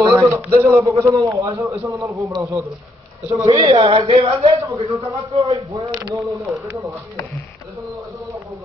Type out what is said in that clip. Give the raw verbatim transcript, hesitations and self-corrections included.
De eso no, de eso no, porque eso no, eso, eso no nos lo compra nosotros. Eso no Sí, se van de eso porque no está más todo ahí. Bueno, no, no, no, de eso no, así no. De eso no, eso no lo compra.